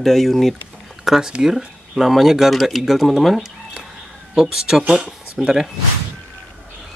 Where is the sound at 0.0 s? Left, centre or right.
Centre.